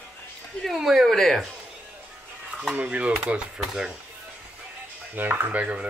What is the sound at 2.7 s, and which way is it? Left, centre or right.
Speech, right.